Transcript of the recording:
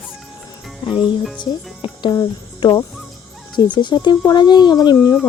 আর এই হচ্ছে একটা টপ, জিন্সের সাথেও পরা যায়, আবার এমনিও।